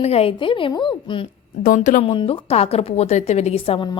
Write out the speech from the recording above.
అయితే మేము దొంతుల ముందు కాకర పువ్వుతో అయితే వెలిగిస్తామన్నమాట.